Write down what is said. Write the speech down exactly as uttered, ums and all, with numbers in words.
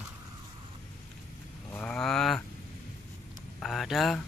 Wah, ada.